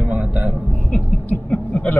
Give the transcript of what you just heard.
Mga tao.